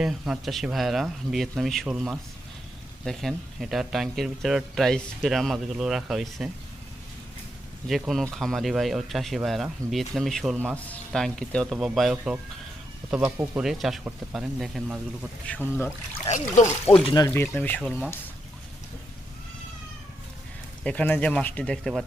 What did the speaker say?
মাছ চাষি ভাইয়েরা, ভিয়েতনামি শোল মাছ দেখেন, এটা ট্যাঙ্কের ভিতরে ট্রাইস করে মাছগুলো রাখা হয়েছে। যে কোনো খামারি ভাই ও চাষি ভাইয়েরা ভিয়েতনামি শোল মাছ ট্যাঙ্কিতে অথবা বায়োফ্লক অথবা পুকুরে চাষ করতে পারেন। দেখেন মাছগুলো কত সুন্দর, একদম অরিজিনাল ভিয়েতনামি শোল মাছ। এখানে যে মাছটি দেখতে পাচ্ছেন।